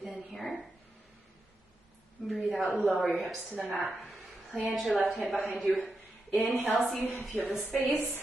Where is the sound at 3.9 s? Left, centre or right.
Centre.